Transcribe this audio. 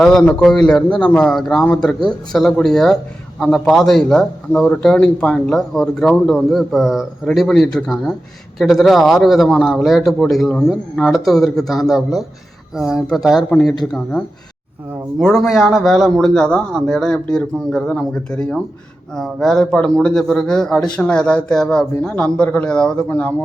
அதாவது அந்த கோவிலேருந்து நம்ம கிராமத்திற்கு செல்லக்கூடிய அந்த பாதையில் அந்த ஒரு டேர்னிங் பாயிண்டில் ஒரு கிரவுண்டு வந்து இப்போ ரெடி பண்ணிகிட்ருக்காங்க. கிட்டத்தட்ட 6 விதமான விளையாட்டு போட்டிகள் வந்து நடத்துவதற்கு தகுந்தாப்புல இப்போ தயார் பண்ணிக்கிட்டு இருக்காங்க. முழுமையான வேலை முடிஞ்சால் தான் அந்த இடம் எப்படி இருக்குங்கிறது நமக்கு தெரியும். வேலைப்பாடு முடிஞ்ச பிறகு அடிஷ்னலாக ஏதாவது தேவை அப்படின்னா நண்பர்கள் ஏதாவது கொஞ்சம் அமௌண்ட்.